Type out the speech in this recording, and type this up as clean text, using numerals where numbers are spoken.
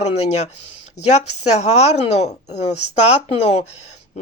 Як все гарно, статно.